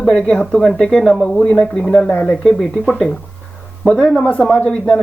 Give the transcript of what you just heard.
ಬೆಳಗ್ಗೆ 10 ಗಂಟೆಗೆ ನಮ್ಮ ಊರಿನ ಕ್ರಿಮಿನಲ್ ನ್ಯಾಯಾಲಯಕ್ಕೆ ಭೇಟಿ ಕೊಟ್ಟೆವು. ಮೊದಲೇ ನಮ್ಮ ಸಮಾಜ ವಿಜ್ಞಾನ.